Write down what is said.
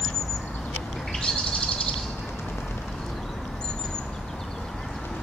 (no speech)